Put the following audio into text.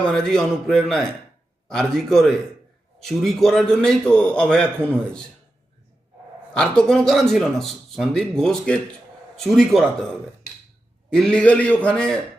ব্যানার্জি অনুপ্রেরণায় আরজি করে চুরি করার জন্যই তো অভয়া খুন হয়েছে, আর তো কোনো কারণ ছিল না। সন্দীপ ঘোষকে চুরি করাতে হবে ইলিগালি ওখানে।